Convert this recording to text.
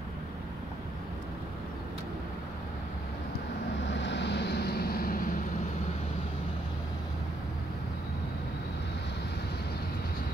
(no speech)